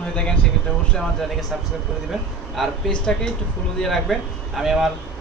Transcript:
হয়ে থাকেন সেক্ষেত্রে অবশ্যই আমার চ্যানেলকে সাবস্ক্রাইব করে দিবেন আর পেজটাকে একটু ফলো দিয়ে রাখবেন। আমি আমার